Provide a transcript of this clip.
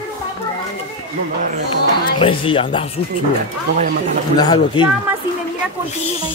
Pues sí, anda susto. No vaya a matar a Anda algo aquí. Cama, si me mira contigo.